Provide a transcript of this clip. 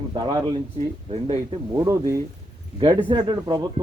దళారుల నుంచి రెండు అయితే, మూడోది గడిచినటువంటి ప్రభుత్వం.